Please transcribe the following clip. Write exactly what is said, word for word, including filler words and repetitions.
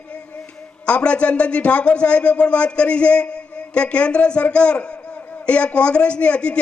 આપણા ચંદનજી ઠાકોર સાહેબે પણ વાત કરી છે કે કેન્દ્ર સરકાર એ આ કોંગ્રેસની હતી.